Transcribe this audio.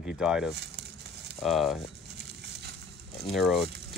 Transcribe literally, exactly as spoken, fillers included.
He died of uh, neuro.